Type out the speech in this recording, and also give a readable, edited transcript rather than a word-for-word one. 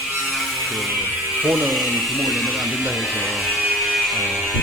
그 보는 구멍을 내면 안 된다 해서.